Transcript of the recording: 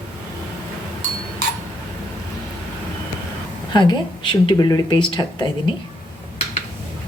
ಹಾಗೆ ಶುಂಠಿ ಬೆಳ್ಳುಳ್ಳಿ ಪೇಸ್ಟ್ ಹಾಕ್ತಾಯಿದ್ದೀನಿ.